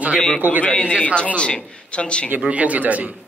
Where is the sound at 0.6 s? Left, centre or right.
Left.